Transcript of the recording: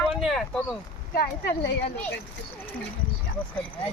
काय चाललंय या लोकांचं?